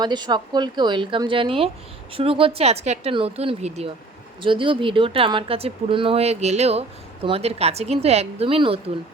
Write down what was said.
তোমাদের সকলকে welcome জানিয়ে শুরু করছি আজকে একটা নতুন ভিডিও। যদিও ভিডিওটা আমার কাছে পুরনো হয়ে গেলেও তোমাদের কাছে কিন্তু একদমই নতুন।